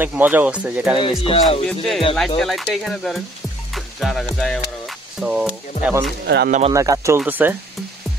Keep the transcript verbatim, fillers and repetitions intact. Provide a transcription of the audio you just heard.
অনেক মজা হচ্ছে, যেটা আমি মিস করছি। লাইটটা লাইটটা এখানে ধরেন। তো এখন রান্না বান্নার কাজ চলতেছে।